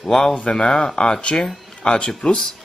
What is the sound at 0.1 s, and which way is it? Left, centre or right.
Speech, left.